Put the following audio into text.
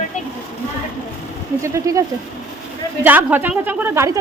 নিচেটা ঠিক আছে। যা ঘচাং ঘচাং করে গাড়ি।